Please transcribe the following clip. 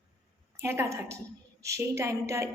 একা থাকি, সেই টাইমটা।